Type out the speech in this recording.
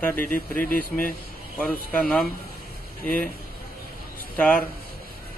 था DD free dish में और उसका नाम ए स्टार।